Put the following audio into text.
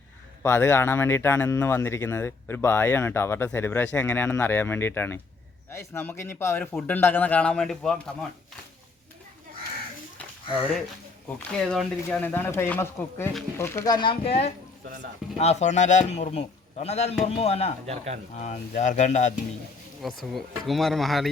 അപ്പോൾ അത് കാണാൻ വേണ്ടിയിട്ടാണ് ഇന്ന് വന്നിരിക്കുന്നത്. ഒരു ബായാണ് കേട്ടോ. അവരുടെ സെലിബ്രേഷൻ എങ്ങനെയാണെന്ന് അറിയാൻ വേണ്ടിയിട്ടാണ്. ഗൈസ്, നമുക്കിനിപ്പോൾ അവർ ഫുഡ് ഉണ്ടാക്കുന്ന കാണാൻ വേണ്ടി പോകാം. Come on. അവർ കുക്ക് ചെയ്തുകൊണ്ടിരിക്കുകയാണ്. ഇതാണ് famous cook. Cook കാ നാം കേ? ആ, സോണലാൽ മുർമു. സോണലാൽ മുർമു ആനാ? ജാർഖണ്ഡ്. ആ, ജാർഖണ്ഡ് ആദ്മി. Kumar Mahali.